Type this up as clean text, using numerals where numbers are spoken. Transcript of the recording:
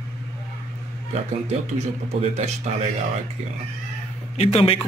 Pior que eu não tenho outro jogo pra poder testar legal aqui, ó. E também.